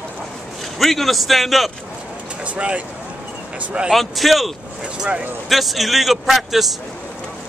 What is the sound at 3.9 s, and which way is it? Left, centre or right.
Speech, centre.